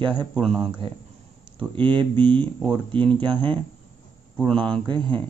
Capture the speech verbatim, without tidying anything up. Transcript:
क्या है, पूर्णांक है। तो ए बी और तीन क्या हैं, पूर्णांक हैं।